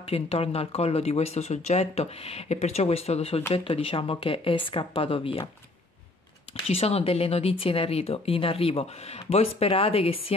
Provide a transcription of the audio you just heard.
Intorno al collo di questo soggetto e perciò questo soggetto diciamo che è scappato via. Ci sono delle notizie in arrivo. Voi sperate che